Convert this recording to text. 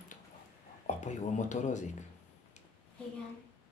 Apa jól motorozik? Igen.